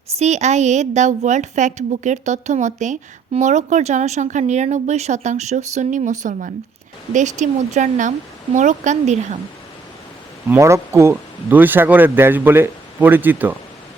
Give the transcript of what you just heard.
CIA the world fact বুকের তথ্যমতে মরক্কোর জনসংখ্যার 99% সুন্নি মুসলমান। দেশটির মুদ্রার নাম মরক্কান দিরহাম। মরক্কো দুই সাগরের দেশ বলে পরিচিত।